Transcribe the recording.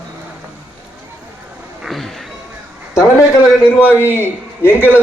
தலைமை கழக நிர்வாகி எங்களது.